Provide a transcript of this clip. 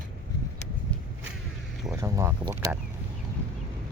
ถั่วทองงอกก็บ่กัด